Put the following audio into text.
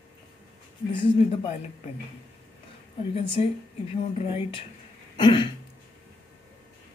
This is with the pilot pen. Or you can say if you want to write.